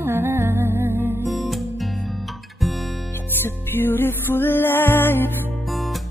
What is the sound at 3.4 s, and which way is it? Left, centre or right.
Music, left.